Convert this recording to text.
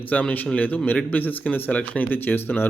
Examination లేదు, merit basis కింద selection అయితే చేస్తున్నారు.